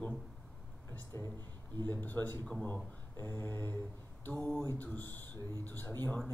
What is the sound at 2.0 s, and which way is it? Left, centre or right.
Speech, left.